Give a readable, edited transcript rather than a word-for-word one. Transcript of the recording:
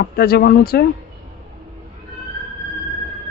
આપતા જવાનું છે.